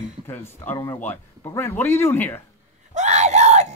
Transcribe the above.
Because I don't know why. But Rand, what are you doing here? I don't